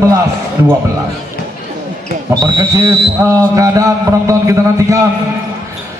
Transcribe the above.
11-12. Memperkecil keadaan penonton kita nantikan.